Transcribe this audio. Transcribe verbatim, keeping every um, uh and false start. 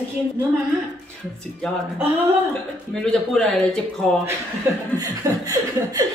ครีมเนื้อม้า สุดยอดนะ เออ ไม่รู้จะพูดอะไรเลยเจ็บคอ